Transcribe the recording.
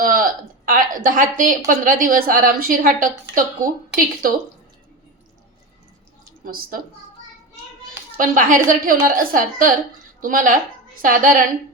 10 ते 15 दिवस आरामशीर हा टक्कू टिकतो मस्त. पण बाहेर जर ठेवणार असाल तर तुम्हाला साधारण.